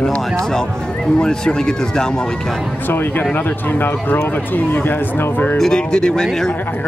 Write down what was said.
On. So we want to certainly get those down while we can. So you got another team now, Grove, a team you guys know very well. Did they win there? I heard.